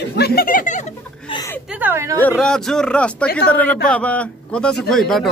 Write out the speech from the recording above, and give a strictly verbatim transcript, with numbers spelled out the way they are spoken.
त्यता होइन। ए राजु, रास्ता किधर रे बाबा? कता छ खोइ बाटो?